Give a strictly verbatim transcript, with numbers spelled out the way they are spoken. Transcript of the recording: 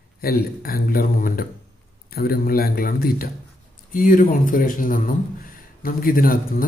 L angular momentum, അവർ തമ്മിലുള്ള ആംഗിളാണ് തീറ്റ. ഈ ഒരു കോൺഫിഗറേഷനിൽ നിന്നും നമുക്കിതിനകത്തുനിന്ന്.